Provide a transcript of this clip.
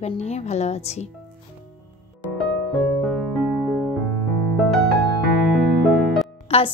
নিয়ে ভালো আছি। আজ।